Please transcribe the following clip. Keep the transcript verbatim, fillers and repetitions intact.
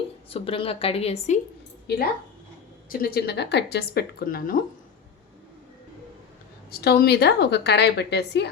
శుభ్రంగా కడిగేసి ఇలా చిన్న చిన్నగా కట్ చేసి పెట్టుకున్నాను. స్టవ్ మీద ఒక కడాయి పెట్టేసి.